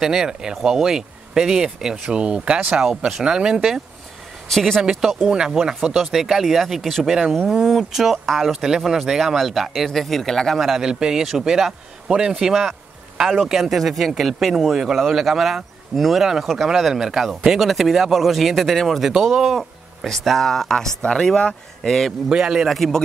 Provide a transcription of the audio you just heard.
Tener el Huawei P10 en su casa o personalmente, sí que se han visto unas buenas fotos de calidad y que superan mucho a los teléfonos de gama alta. Es decir, que la cámara del P10 supera por encima a lo que antes decían que el P9 con la doble cámara no era la mejor cámara del mercado. En conectividad, por consiguiente, tenemos de todo. Está hasta arriba. Voy a leer aquí un poquito.